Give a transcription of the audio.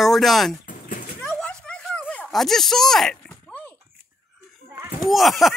We're done. No, watch my cartwheel. I just saw it. Wait. Whoa.